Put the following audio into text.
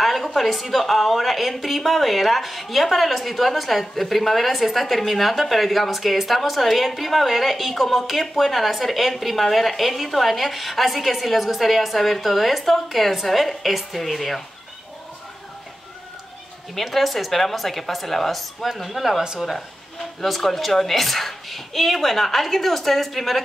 Algo parecido ahora en primavera. Ya para los lituanos la primavera se está terminando, pero digamos que estamos todavía en primavera y como qué pueden hacer en primavera en Lituania. Así que si les gustaría saber todo esto, quédense a ver este video. Y mientras esperamos a que pase la basura, bueno, no la basura, los colchones. Y bueno, alguien de ustedes primero